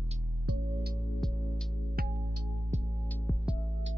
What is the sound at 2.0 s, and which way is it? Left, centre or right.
Music, right.